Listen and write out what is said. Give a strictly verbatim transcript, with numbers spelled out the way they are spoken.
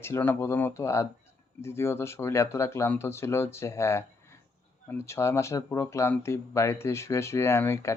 ছিল না প্রথমত, আর দ্বিতীয়ত শরীর এতটা ক্লান্ত ছিল যে হ্যাঁ, মানে ছয় মাসের পুরো ক্লান্তি বাড়িতে শুয়ে শুয়ে আমি।